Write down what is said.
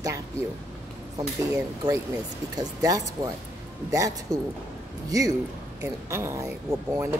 Stop you from being greatness, because that's who you and I were born to.